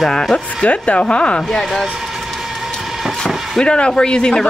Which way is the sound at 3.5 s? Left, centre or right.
Left.